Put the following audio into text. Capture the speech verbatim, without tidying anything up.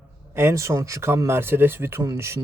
En son çıkan Mercedes Vito'nun içinde.